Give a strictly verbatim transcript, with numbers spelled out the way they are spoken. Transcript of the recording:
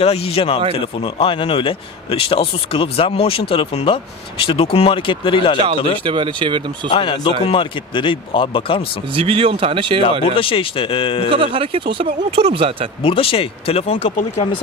Kadar yiyeceksin abi Aynen. telefonu. Aynen öyle. İşte Asus kılıf, ZenMotion tarafında işte dokunma hareketleriyle alakalı. Çaldı işte, böyle çevirdim, sustu vesaire. Aynen Dokunma hareketleri. Abi bakar mısın? Zibilyon tane şey var yani. Ya burada şey işte. E, Bu kadar hareket olsa ben unuturum zaten. Burada şey, telefon kapalıyken mesela.